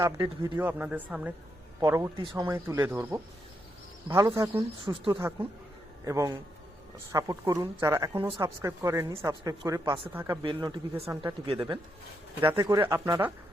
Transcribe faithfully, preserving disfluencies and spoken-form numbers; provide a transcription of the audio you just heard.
Update video আপনাদের সামনে পরবর্তী সময়ে তুলে ধরব। ভালো থাকুন, সুস্থ থাকুন এবং সাপোর্ট করুন। যারা এখনও সাবস্ক্রাইব করেননি, সাবস্ক্রাইব করে পাশে থাকা বেল নোটিফিকেশানটা টিপে দেবেন, যাতে করে আপনারা।